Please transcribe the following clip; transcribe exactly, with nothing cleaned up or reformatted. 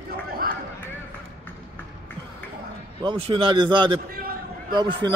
Vamos finalizar depois. Vamos finalizar.